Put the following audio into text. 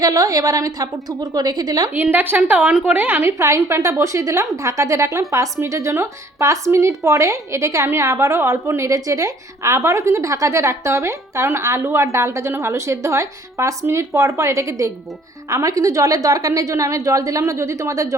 গেল। এবার আমি থাপুর থুপুর করে রেখে দিলাম। ইন্ডাকশানটা অন করে আমি ফ্রাইং প্যানটা বসিয়ে দিলাম, ঢাকা দিয়ে রাখলাম 5 মিনিটের জন্য। 5 মিনিট পরে এটাকে আমি আবারও অল্প নেড়ে চেড়ে আবারও কিন্তু ঢাকা দিয়ে রাখতে হবে, কারণ আলু আর ডালটা যেন ভালো সেদ্ধ হয়। 5 মিনিট পর পর এটাকে দেখব। আমার কিন্তু জলের দরকার নেই জন্য আমি জল দিলাম না। যদি তোমাদের